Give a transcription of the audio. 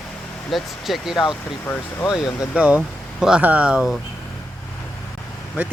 Let's check it out, trippers. Oy, ang ganda oh. Wow. May